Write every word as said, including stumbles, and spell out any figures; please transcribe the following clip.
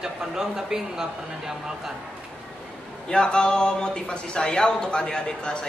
Ucapkan doang tapi nggak pernah diamalkan. Ya, kalau motivasi saya untuk adik-adik kelas.